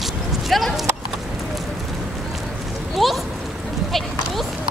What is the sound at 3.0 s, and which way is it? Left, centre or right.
Speech, centre.